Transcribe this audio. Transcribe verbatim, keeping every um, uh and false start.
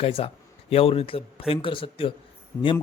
विकायचा. यावरून इथलं भयंकर सत्य नेमकं.